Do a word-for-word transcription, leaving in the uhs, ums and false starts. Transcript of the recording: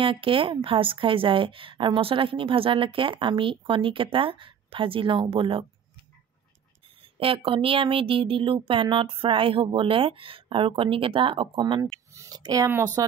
ধুনীয়াকৈ ভাজ খাই যায়। আৰু মছলাখিনি ভাজালৈকে আমি কণীকেইটা ভাজি লওঁ ব'লক। এই কণী আমি দি দিলোঁ পেনত ফ্ৰাই হ'বলৈ আৰু কণীকেইটা অকণমান এয়া মছলা।